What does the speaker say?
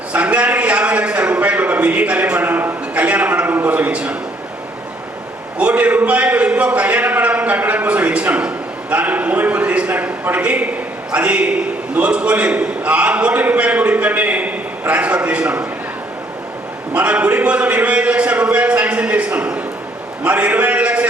సంఘానికి 50 లక్షల రూపాయలు ఒక మినీ కళ్యాణ మండపం కోసం ఇచ్చినాం. కోటి రూపాయలు ఇంకో కళ్యాణ మండపం కట్టడం కోసం ఇచ్చినాం. దాన్ని భూమి పూజ చేసినప్పటికీ అది నోచుకోలేదు. ఆ కోటి రూపాయలు కూడా ఇక్కడనే ట్రాన్స్ఫర్ చేసినాం. మన గుడి కోసం 25 లక్షల రూపాయలు శాంక్షన్ చేసినాం. మరి 25 లక్షల.